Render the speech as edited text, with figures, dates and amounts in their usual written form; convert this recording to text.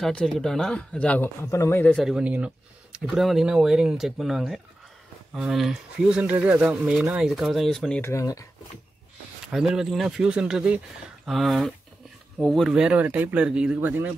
Short circuit ஆனால் இதாகும். அப்போ நம்ம இதை சரி பண்ணிக்கணும். இப்படி தான் பார்த்திங்கன்னா ஒயரிங் செக் பண்ணுவாங்க. ஃபியூஸ்ன்றது அதான் மெயினாக இதுக்காக தான் யூஸ் பண்ணிகிட்ருக்காங்க. அதுமாதிரி பார்த்திங்கன்னா ஃபியூஸ்ன்றது ஒவ்வொரு வேறு வேறு டைப்பில் இருக்குது. இதுக்கு பார்த்திங்கன்னா.